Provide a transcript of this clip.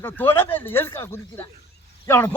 தொடவே இல்லை, எதுக்காக குதிக்கிற? அவனை.